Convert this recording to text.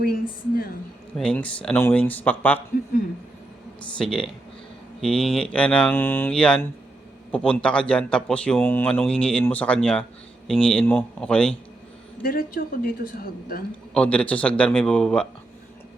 Wings niya. Wings? Anong wings? Pakpak? Mm-mm. Sige. Hihingi ka ng yan. Pupunta ka dyan. Tapos yung anong hingiin mo sa kanya, hingiin mo. Okay? Diretso ko dito sa hagdan. O, diretso sa hagdan may bababa.